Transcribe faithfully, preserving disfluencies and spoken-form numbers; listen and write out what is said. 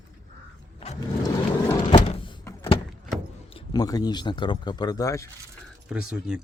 Механічна коробка передач, присутній.